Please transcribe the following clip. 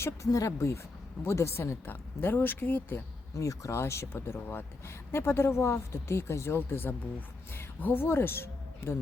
Що б ти не робив, буде все не так. Даруєш квіти, міг краще подарувати. Не подарував, то ти, козёл, ти забув. Говориш до